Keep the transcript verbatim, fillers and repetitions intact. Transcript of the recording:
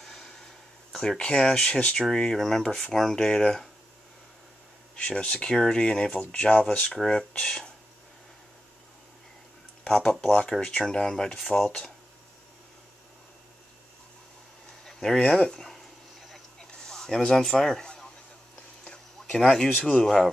Clear cache history, remember form data, show security, enable JavaScript, pop-up blockers turned on by default. There you have it. Amazon Fire. Cannot use Hulu, however.